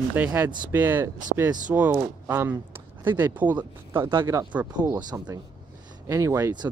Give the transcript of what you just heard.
They had spare soil. I think they dug it up for a pool or something. Anyway, so.